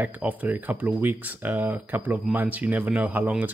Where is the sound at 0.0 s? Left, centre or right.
Right.